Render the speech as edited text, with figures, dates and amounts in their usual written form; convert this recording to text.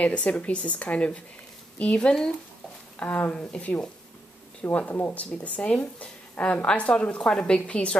The Sebber pieces kind of even, if you want them all to be the same. I started with quite a big piece.